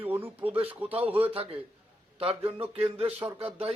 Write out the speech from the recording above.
অনুপ্রবেশ কোথাও হয়ে থাকে তার জন্য কেন্দ্রের সরকার দায়ী।